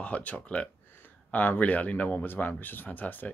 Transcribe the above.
Hot chocolate. Really early, no one was around, which was fantastic.